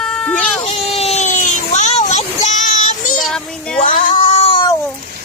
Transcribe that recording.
Yay! Wow! Ang dami! Dami na. Wow!